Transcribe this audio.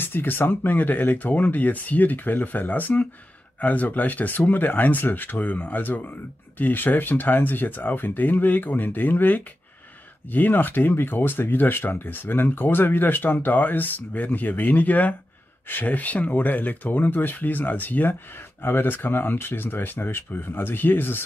Ist die Gesamtmenge der Elektronen, die jetzt hier die Quelle verlassen, also gleich der Summe der Einzelströme. Also die Schäfchen teilen sich jetzt auf in den Weg und in den Weg, je nachdem, wie groß der Widerstand ist. Wenn ein großer Widerstand da ist, werden hier weniger Schäfchen oder Elektronen durchfließen als hier, aber das kann man anschließend rechnerisch prüfen. Also hier ist es